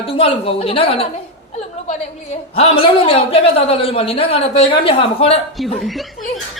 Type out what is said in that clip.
တူမလို့မခေါ်ဘူးနင်နဲ့ငါနဲ့ အဲ့လိုမလုပ်ပါနဲ့ဦးလေးရဲ့ ဟာမလုပ်လို့မရဘူးပြက်ပြက်သားသားလို့ရမှာနင်နဲ့ငါနဲ့တေကမ်းမြဟာမခေါ်နဲ့ ဦးလေး။